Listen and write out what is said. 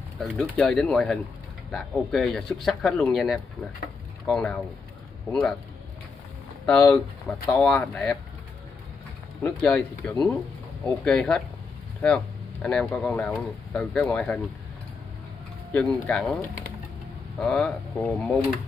Từ nước chơi đến ngoại hình là ok và xuất sắc hết luôn nha anh em. Nè, con nào cũng là tơ mà to đẹp, nước chơi thì chuẩn ok hết, thấy không? Anh em coi con nào từ cái ngoại hình, chân cẳng đó, cồ mung.